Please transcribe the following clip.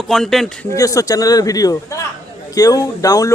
Content, নিজস্ব চ্যানেলের video কেউ ডাউনলোড।